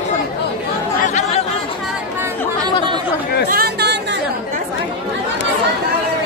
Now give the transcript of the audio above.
Tahan, tahan, tahan.